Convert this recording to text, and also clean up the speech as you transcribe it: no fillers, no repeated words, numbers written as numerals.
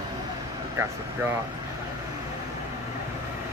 อากาศสุดยอด